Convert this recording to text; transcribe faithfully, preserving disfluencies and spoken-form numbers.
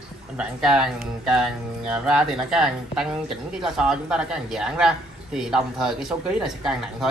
Mình vặn càng càng ra thì nó càng tăng chỉnh cái lò xo chúng ta nó càng giãn ra, thì đồng thời cái số ký này sẽ càng nặng thôi.